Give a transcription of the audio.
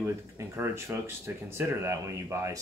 Would encourage folks to consider that when you buy.